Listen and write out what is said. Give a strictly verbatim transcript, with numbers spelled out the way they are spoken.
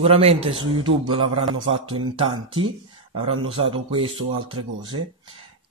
Sicuramente su YouTube l'avranno fatto in tanti, avranno usato questo o altre cose.